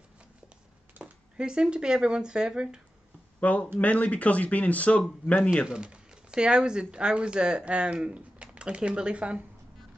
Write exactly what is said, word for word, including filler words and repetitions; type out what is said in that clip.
Who seemed to be everyone's favourite. Well, mainly because he's been in so many of them. See, I was a I was a um a Kimberly fan.